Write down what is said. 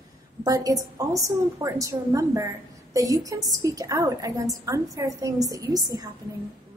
But it's also important to remember that you can speak out against unfair things that you see happening.